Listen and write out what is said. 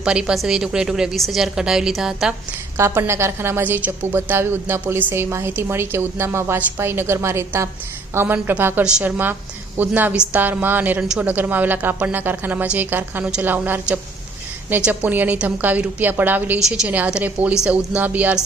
વેપારી પાસેથી ટુકડે ટુકડે 20,000 કઢાવી લીધા હતા. કાપડના કારખાનામાં જઈ ચપ્પુ બતાવી. ઉધના પોલીસે એવી માહિતી મળી કે ઉધનામાં વાજપાઈ નગરમાં રહેતા અમન પ્રભાકર શર્મા ઉધના વિસ્તારમાં અને રણછોડનગરમાં આવેલા કાપડના કારખાનામાં જઈ કારખાનું ચલાવનાર ને ચપ્પુની અણી ધમકાવી રૂપિયા પડાવી લે છે, જેને આધારે પોલીસે ઉધના બીઆરસી.